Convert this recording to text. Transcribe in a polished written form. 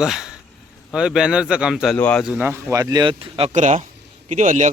हय, बॅनरचं काम चालू आहे अजून. हा, वाजले आहेत 11. किती वाजले?